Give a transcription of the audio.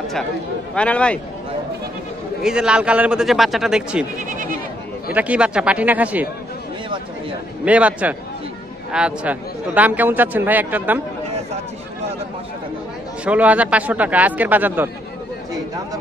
আচ্ছা ফাইনাল ভাই, এই যে লাল কালারের মধ্যে যে বাচ্চাটা দেখছি, এটা কি বাচ্চা, পাঠি না খাসি? মেয়ে বাচ্চা। আচ্ছা, তো দাম কেমন চাচ্ছেন ভাই একটার দাম? 16,500 টাকা আজকের বাজার দর।